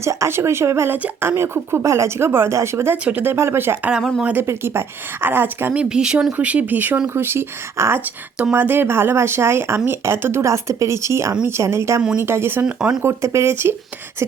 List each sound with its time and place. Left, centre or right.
0.0 s speech: right
0.9 s speech: right
3.0 s speech: centre
3.2 s speech: right
5.7 s speech: centre; by 10.4 s right
10.4 s speech: right
12.6 s speech: centre
13.0 s speech: right